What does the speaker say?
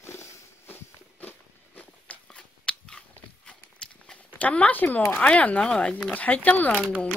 짠맛이 뭐 아예 안 나는 건 아니지만 살짝 나는 정도?